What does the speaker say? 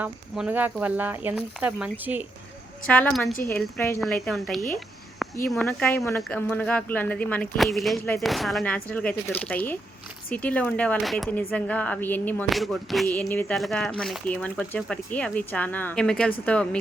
మునగాకు వల్ల ఎంత మంచి, చాలా మంచి హెల్త్ ప్రయోజనాలు అయితే ఉంటాయి. ఈ మునగాకులు అన్నది మనకి విలేజ్లో అయితే చాలా న్యాచురల్గా అయితే దొరుకుతాయి. సిటీలో ఉండే వాళ్ళకైతే నిజంగా అవి ఎన్ని మందులు కొట్టి ఎన్ని విధాలుగా మనకు వచ్చేప్పటికి అవి చాలా కెమికల్స్తో.